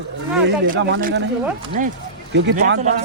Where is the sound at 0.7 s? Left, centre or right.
Right.